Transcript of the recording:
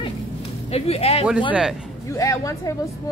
If you add What is that? You add 1 tablespoon.